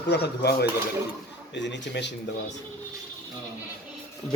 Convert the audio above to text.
পুরোটা ধোয়া হয়ে যাবে আর কি। এই যে নিচে মেশিন দেওয়া আছে।